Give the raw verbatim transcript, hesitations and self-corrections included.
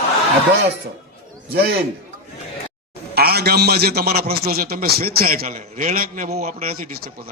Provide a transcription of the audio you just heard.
હા, બસ, જય હિન્દ. આ ગામમાં જે તમારા પ્રશ્નો છે, તમે સ્વેચ્છાએ કાલે રહેણાંકને બહુ આપણે નથી ડિસ્ટર્બ કરતા.